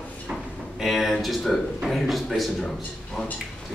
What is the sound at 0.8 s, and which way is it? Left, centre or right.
A man's voice, centre.